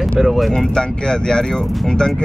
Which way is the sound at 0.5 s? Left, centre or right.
Centre.